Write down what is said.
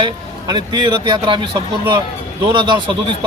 आहे आणि ती रथयात्रा आम्ही संपूर्ण 2037.